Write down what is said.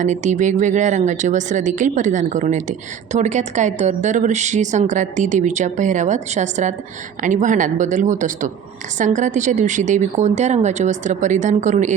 ती वेगवेगळ्या रंगाचे वस्त्र देखील परिधान करून येते. थोडक्यात काय तर दरवर्षी संक्रांती देवीच्या पेहरावात, शास्त्रात आणि वाहनात बदल होत असतो. संक्रांतीच्या दिवशी देवी कोणत्या रंगाचे वस्त्र परिधान करून.